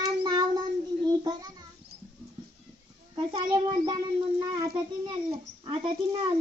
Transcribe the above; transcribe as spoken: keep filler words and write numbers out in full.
नाव नोंदणी करा ना. कसाले मतदान म्हणणार? आता ती आता ती.